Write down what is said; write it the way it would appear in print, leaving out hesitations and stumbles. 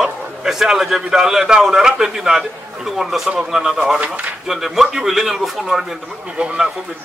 E si Allah jaaɓi dal Dawuda raɓɓendinade ko ɗum wonɗo sababu gandanɗa hoorema jonde moƴƴuɓe leñol ngol fof noon ɓen moƴƴuɓe fof ɓe.